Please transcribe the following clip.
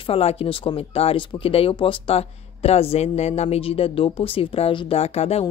Falar aqui nos comentários, porque daí eu posso estar trazendo, né, na medida do possível para ajudar cada um.